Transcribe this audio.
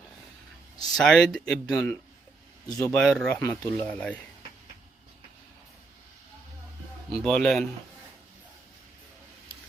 সাইদ ইবনুল জুবাইর রহমতুল্লাহ আলাইহি বলেন।